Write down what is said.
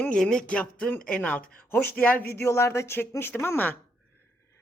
Yemek yaptığım en alt. Hoş diğer videolarda çekmiştim ama.